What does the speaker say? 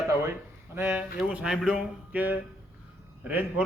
હોય અને એવું સાંભળ્યું કે રેન્જ.